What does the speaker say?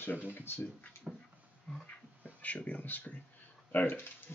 So everyone can see. It should be on the screen. All right.